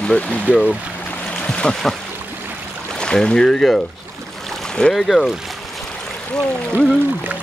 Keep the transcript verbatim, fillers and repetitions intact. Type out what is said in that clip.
Let you go. And here he goes. There he goes. Woohoo!